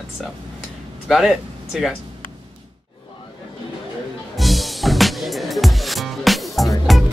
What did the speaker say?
So that's about it. See you guys.